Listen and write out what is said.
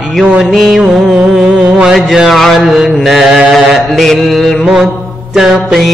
أعين واجعلنا للمتقين.